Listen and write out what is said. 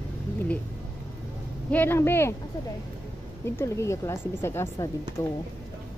Dili. Here lang be. Asa day? Dito lagi ga klase bisag asa dito.